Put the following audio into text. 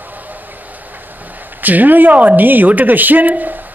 只要你有这个心。